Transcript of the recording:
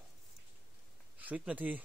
10 นาที